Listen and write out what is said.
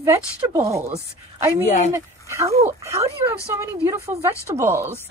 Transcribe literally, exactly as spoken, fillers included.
Vegetables. I mean, Yeah. how, how do you have so many beautiful vegetables?